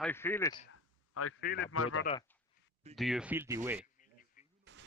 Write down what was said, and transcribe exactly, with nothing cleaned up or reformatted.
I feel it. I feel it, my My brother. brother. Do you feel the way?